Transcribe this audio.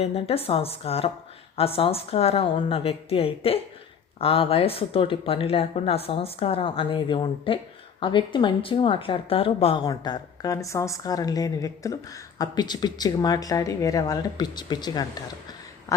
ఏంటంటే సంస్కారం. ఆ సంస్కారం ఉన్న వ్యక్తి అయితే ఆ వయస్సుతోటి పని లేకుండా ఆ సంస్కారం అనేది ఉంటే ఆ వ్యక్తి మంచిగా మాట్లాడతారు, బాగుంటారు. కానీ సంస్కారం లేని వ్యక్తులు ఆ పిచ్చి పిచ్చిగా మాట్లాడి వేరే వాళ్ళని పిచ్చి పిచ్చిగా అంటారు.